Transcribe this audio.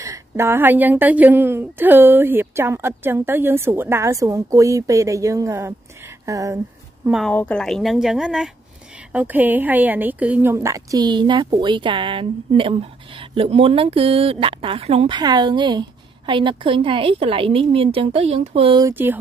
ដល់ហើយអញ្ចឹងទៅយើងធ្វើរៀបចំឥដ្ឋអញ្ចឹងទៅយើងស្រួលដើរស្រួលអង្គុយពេលដែលយើងមកកន្លែងហ្នឹងអញ្ចឹងណា។ OK ហើយអានេះគឺខ្ញុំដាក់ជីណាពួកអីកាលើកមុនហ្នឹងគឺដាក់តាក្នុងផើងឯងហើយនឹកឃើញថាអីកន្លែងនេះមានអញ្ចឹងទៅយើងធ្វើជា។